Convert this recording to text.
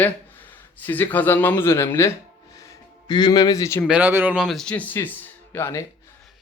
Sizi kazanmamız önemli. Büyümemiz için, beraber olmamız için siz. Yani.